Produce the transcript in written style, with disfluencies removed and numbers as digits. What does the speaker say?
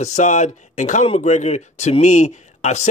Facade. And Conor McGregor, to me, I've said